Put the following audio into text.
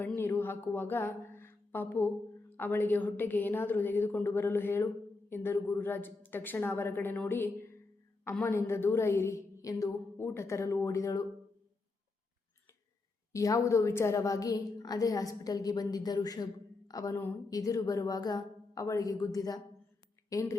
ಕಣ್ಣೀರು ಹಾಕುವಾಗ, ಪಾಪು, ಅವಳಿಗೆ ಹೊಟ್ಟೆಗೆ ಏನಾದರೂ ತೆಗೆದುಕೊಂಡು ಬರಲು ಹೇಳು ಎಂದರು ಗುರುರಾಜ್. ತಕ್ಷಣ ಅವರ ಕಡೆ ನೋಡಿ, ಅಮ್ಮನಿಂದ ದೂರ ಇರಿ ಎಂದು ಊಟ ತರಲು ಓಡಿದಳು. ಯಾವುದೋ ವಿಚಾರವಾಗಿ ಅದೇ ಹಾಸ್ಪಿಟಲ್ಗೆ ಬಂದಿದ್ದ ಋಷಭ್. ಅವನು ಎದುರು ಬರುವಾಗ ಅವಳಿಗೆ ಗುದ್ದಿದ. ಏನ್ರಿ?